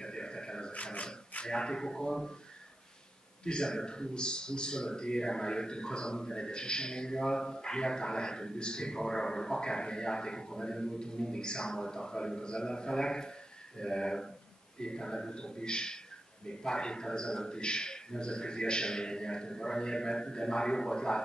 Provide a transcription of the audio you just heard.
Értek el ezeken a játékokon. 15-20-20 fölötti éremmel jöttünk haza minden egyes eseményről, méltán lehetünk büszkék arra, hogy akármilyen játékokon elindultunk, mindig számoltak velünk az ellenfelek. Éppen legutóbb is, még pár héttel ezelőtt is nemzetközi eseményen nyertünk aranyérmet, de már jó volt látni.